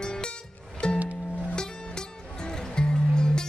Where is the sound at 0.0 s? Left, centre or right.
Left.